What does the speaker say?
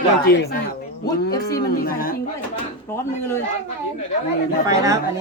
เรื่องจริง อุ้ย FC มันมีไฟจริงด้วย ร้อนมือเลย ไฟนะครับอันนี้